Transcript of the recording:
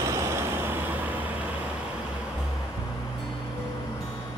(no speech)